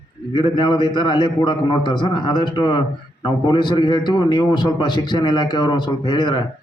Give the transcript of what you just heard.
ಗಿಡದ ನೆರಳದೈತಾರೆ, ಅಲ್ಲೇ ಕೂಡಕ್ಕೆ ನೋಡ್ತಾರೆ ಸರ್. ಆದಷ್ಟು ನಾವು ಪೊಲೀಸರಿಗೆ ಹೇಳ್ತೀವಿ, ನೀವು ಸ್ವಲ್ಪ ಶಿಕ್ಷಣ ಇಲಾಖೆಯವರು ಒಂದು ಸ್ವಲ್ಪ ಹೇಳಿದ್ರೆ.